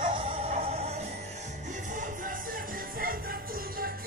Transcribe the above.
E vou trazer de volta tudo aquilo.